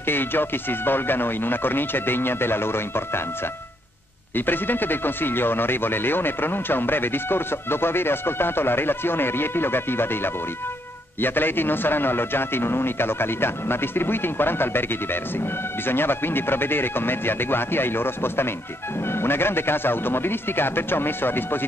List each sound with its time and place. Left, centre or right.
0.1 s speech: left
4.5 s speech: left
15.9 s speech: left